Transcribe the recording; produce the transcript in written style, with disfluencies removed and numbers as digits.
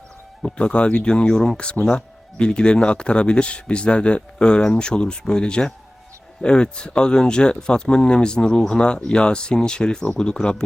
Mutlaka videonun yorum kısmına bilgilerini aktarabilir. Bizler de öğrenmiş oluruz böylece. Evet, az önce Fatma ninemizin ruhuna Yasin-i Şerif okuduk. Rabbim.